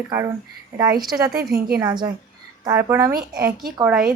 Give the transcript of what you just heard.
কারণ রাইসটা যাতে ভেঙে না যায়। তারপর আমি একই কড়াইয়ে।